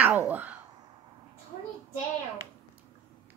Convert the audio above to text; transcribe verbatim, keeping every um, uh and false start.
Tone it down.